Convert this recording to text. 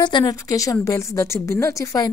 Press the notification bell so that you'll be notified.